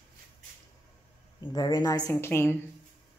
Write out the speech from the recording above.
Very nice and clean.